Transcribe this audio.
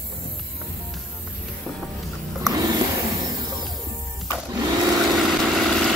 (no speech)